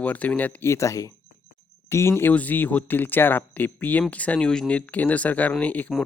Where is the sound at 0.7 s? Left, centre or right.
Left.